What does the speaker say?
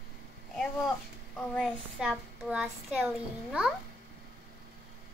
Evo, ovo je sa plastelinom.